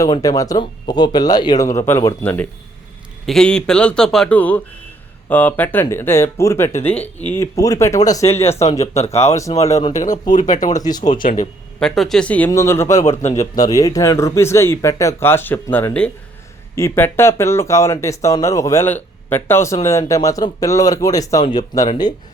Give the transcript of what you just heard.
కొంటే మాత్రం ఒక్కో పిల్ల 700 రూపాయలు పడుతుందండి. ఇక ఈ పిల్లలతో పాటు పెట్టండి, అంటే పూరి పెట్టిది. ఈ పూరి పెట్ట కూడా సేల్ చేస్తామని చెప్తున్నారు. కావాల్సిన వాళ్ళు ఎవరు ఉంటే కనుక పూరి పెట్ట కూడా తీసుకోవచ్చండి. పెట్ట వచ్చేసి 800 రూపాయలు పడుతుందని చెప్తున్నారు. 800 రూపీస్గా ఈ పెట్ట కాస్ట్ చెప్తున్నారండి. ఈ పెట్ట పిల్లలు కావాలంటే ఇస్తా ఉన్నారు. ఒకవేళ పెట్ట అవసరం లేదంటే మాత్రం పిల్లల వరకు కూడా ఇస్తామని చెప్తున్నారండి.